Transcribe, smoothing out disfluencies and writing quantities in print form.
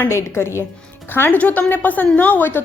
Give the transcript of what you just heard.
Add કરીએ. ખાંડ જો તમને પસંદ ન હોય તો.